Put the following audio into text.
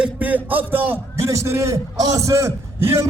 Ekbi Akdağ Güreşleri Ağası Yılmaz.